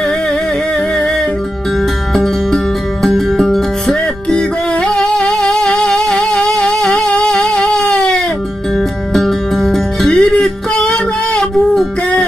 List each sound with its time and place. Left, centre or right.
2.1 s music: centre
4.3 s music: centre
8.7 s music: centre
10.1 s music: centre
11.7 s music: centre